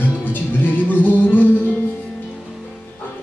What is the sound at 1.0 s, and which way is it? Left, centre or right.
Music, left.